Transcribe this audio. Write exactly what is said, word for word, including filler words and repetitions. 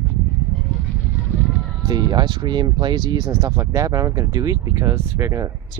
The ice cream places and stuff like that, but I'm not gonna do it because we're gonna.